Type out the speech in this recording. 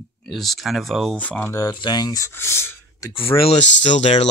is kind of off on the things. The grill is still there.